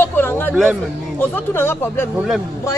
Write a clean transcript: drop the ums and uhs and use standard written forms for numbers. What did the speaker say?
Problème nini? Ozotuna nga problème. Problème.